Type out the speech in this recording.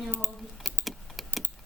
Oldu.